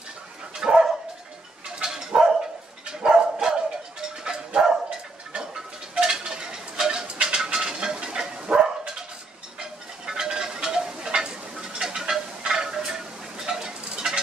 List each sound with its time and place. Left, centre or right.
0.6 s dog: centre
3.2 s bow-wow: centre
4.2 s dog: centre
5.3 s a sound: centre
7.3 s dog: centre
9.6 s a sound: centre